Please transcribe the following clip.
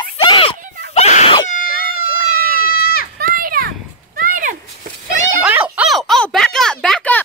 Set! Fight! Fight him! Fight him! Oh, oh, oh, back up, back up.